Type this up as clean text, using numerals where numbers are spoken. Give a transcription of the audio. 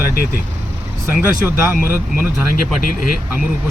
येथे संघर्ष योद्धा मनोज जरांगे पाटील हे अमर.